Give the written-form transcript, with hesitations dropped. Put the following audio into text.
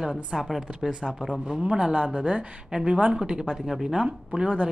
வந்து சாப்பாடு எடுத்துகிட்டு போய் சாப்பிட்றோம். ரொம்ப நல்லா இருந்தது. அண்ட் விவான் குட்டிக்கு பார்த்திங்க அப்படின்னா புளியோதரை.